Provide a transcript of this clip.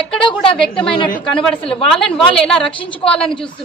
ఎక్కడ కూడా వ్యక్తమైనట్టు కనబడసలు. వాళ్ళని వాళ్ళు ఎలా రక్షించుకోవాలని చూస్తున్నారు.